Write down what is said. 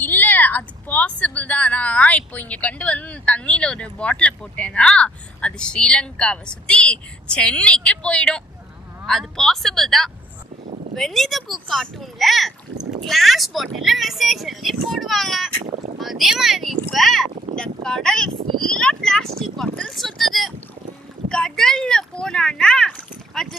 இல்ல, அது பாசிபிள் தான். நான் இப்போ இங்க கொண்டு வந்து தண்ணியில ஒரு பாட்டில போட்டேன்னா அது ஸ்ரீலங்காவை சுத்தி சென்னைக்கு போயிடும். அது பாசிபிள் தான். வென்னி த பூ கார்ட்டூன்ல கிளாஸ் பாட்டில்ல மெசேஜ் எழுதி போடுவாங்க. அதே மாதிரி இப்ப இந்த கடல் ஃபுல்லா பிளாஸ்டிக் பாட்டில் சுத்துது. கடல்ல போனானா அது.